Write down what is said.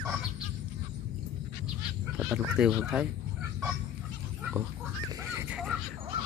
Phải bắt mục tiêu không thấy. Ủa?